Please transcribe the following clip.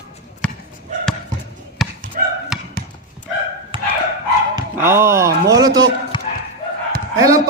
Aw mawi lutuk. He lam.